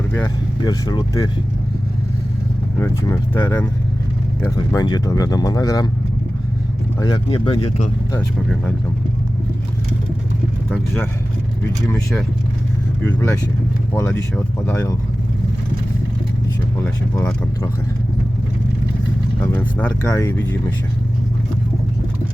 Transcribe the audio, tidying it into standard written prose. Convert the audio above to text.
1 luty. Lecimy w teren. Jak coś będzie, to wiadomo, nagram. A jak nie będzie, to też pewnie nagram. Także widzimy się już w lesie. Pola dzisiaj odpadają. Dzisiaj po lesie polatam trochę. A więc narka i widzimy się.